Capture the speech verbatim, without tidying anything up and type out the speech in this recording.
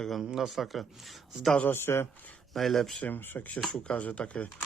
Masakra. Zdarza się najlepszym, jak się szuka, że takie.